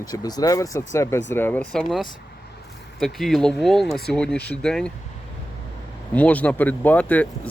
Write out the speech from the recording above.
Чи без реверса, це без реверса в нас. Такий Ловол на сьогоднішній день можна придбати.